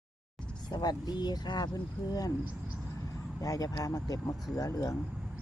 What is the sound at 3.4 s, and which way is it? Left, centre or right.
Speech, left.